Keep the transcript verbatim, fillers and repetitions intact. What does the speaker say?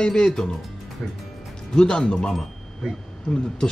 イベートの普段のママと。